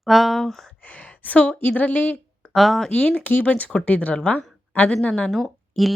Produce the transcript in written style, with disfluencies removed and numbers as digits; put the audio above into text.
So ಇದರಲ್ಲಿ ಏನು key bunch ಕೊಟ್ಟಿದ್ರಲ್ವ, ಅದನ್ನು ನಾನು ಇಲ್ಲಿ.